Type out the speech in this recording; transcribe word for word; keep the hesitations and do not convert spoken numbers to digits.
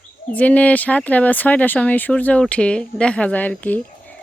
জেনে সাতটা বা ছয়টার সময় সূর্য উঠে দেখা যায় আর কি।